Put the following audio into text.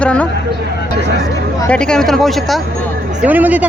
मित्रांनो, या ठिकाणी मित्रांनो पाहू शकता, दोन्हीमध्ये.